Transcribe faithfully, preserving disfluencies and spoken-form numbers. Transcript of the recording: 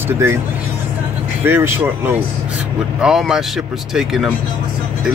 Today, very short loads with all my shippers taking them.